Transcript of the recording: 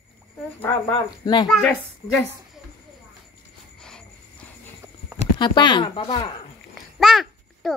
បាទបាទ ណែ Yes, yes. ហៅប៉ា ប៉ាប៉ា។ បា។